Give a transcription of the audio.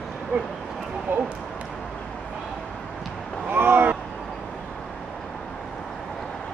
喂，冇。唉。